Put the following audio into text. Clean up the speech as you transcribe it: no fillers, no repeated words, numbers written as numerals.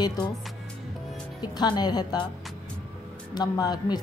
तो तीखा नहीं रहता, नमक मिर्च।